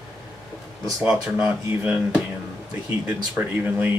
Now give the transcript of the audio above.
The slots are not even and the heat didn't spread evenly.